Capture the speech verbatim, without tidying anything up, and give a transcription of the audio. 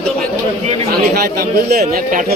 আমি খাইতাম বুঝলেন, একটা।